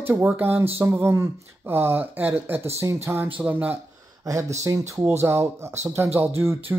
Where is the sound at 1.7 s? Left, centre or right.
Right.